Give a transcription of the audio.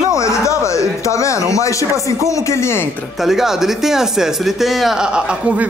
Não, ele tava, tá vendo? Mas tipo assim, como que ele entra, tá ligado? Ele tem acesso, ele tem a convivência.